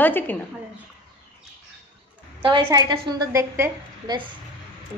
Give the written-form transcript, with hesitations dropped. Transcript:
হয়েছে কিনা? তবে এই শাড়িটা সুন্দর দেখতে, বেশ।